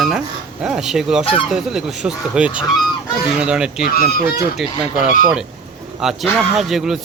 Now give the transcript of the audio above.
না, হ্যাঁ, সেগুলো অসুস্থ হয়েছিল, এগুলো সুস্থ হয়েছে। হ্যাঁ, বিভিন্ন ধরনের ট্রিটমেন্ট, প্রচুর ট্রিটমেন্ট করার পরে। আর চীনা হাঁস যেগুলো